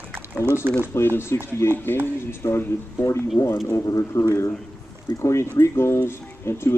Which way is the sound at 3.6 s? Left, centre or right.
Left.